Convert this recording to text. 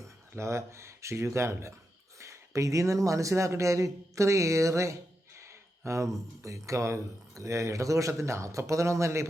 അല്ലാതെ ഷിജു ഖാനല്ല. അപ്പം ഇതിൽ നിന്ന് മനസ്സിലാക്കേണ്ട കാര്യം, ഇത്രയേറെ ഇടതുപക്ഷത്തിന്റെ അധപ്പതനമെന്നല്ലേ.